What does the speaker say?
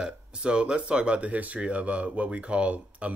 So let's talk about the history of what we call